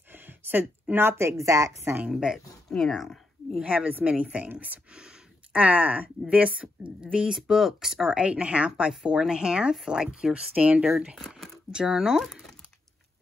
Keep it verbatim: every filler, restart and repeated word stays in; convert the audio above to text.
So not the exact same, but, you know, you have as many things. Uh, this, these books are eight and a half by four and a half, like your standard journal.